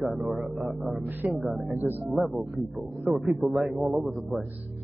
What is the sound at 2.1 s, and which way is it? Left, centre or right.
A man's voice, centre.